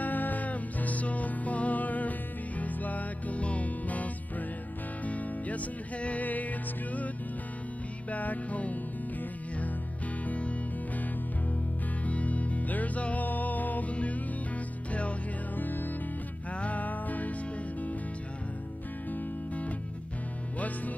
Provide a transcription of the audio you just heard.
This old farm feels like a long lost friend. Yes, and hey, it's good to be back home again. There's all the news to tell him how he spent the time. What's the